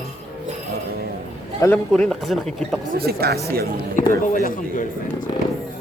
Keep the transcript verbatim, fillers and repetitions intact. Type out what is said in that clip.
Oo. Alam ko rin kasi nakikita ko sila sa Si Cassie ang Ikaw ba wala kang girlfriend, Jeff?